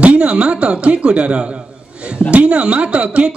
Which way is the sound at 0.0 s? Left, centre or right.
Right.